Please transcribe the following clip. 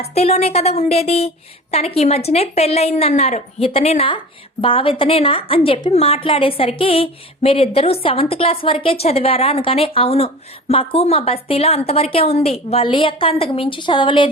బస్తీలోనే కదా ఉండేది, తనకి ఈ మధ్యనే పెళ్ళయిందన్నారు, ఇతనేనా బావ ఇతనేనా అని చెప్పి మాట్లాడేసరికి మీరిద్దరూ 7th class వరకే చదివారా అనగానే అవును, మాకు మా బస్తీలో అంతవరకే ఉంది, వల్లి అక్క అంతకు మించి చదవలేదు.